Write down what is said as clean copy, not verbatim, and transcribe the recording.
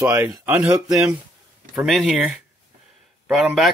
So I unhooked them from in here, brought them back.